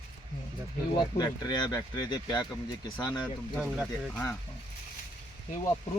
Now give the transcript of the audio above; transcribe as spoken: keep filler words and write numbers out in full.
हे वापरून bacteria bacteria ते पॅक म्हणजे किसान तुमचं कुठलं ते हां. हे वापरून.